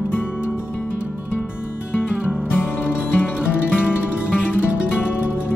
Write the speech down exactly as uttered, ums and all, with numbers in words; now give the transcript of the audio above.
(no speech)